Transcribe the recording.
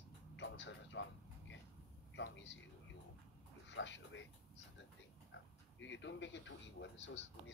装车的装，okay? 装 means you flush away certain thing. You don't make it too even, so only.